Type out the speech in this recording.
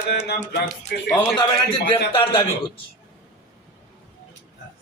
নাম ড্রাগস। মমতা ব্যানার্জির গ্রেপ্তার দাবি করছি।